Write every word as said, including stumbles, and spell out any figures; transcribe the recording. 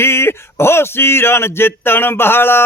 ہو سی رن جتن والا۔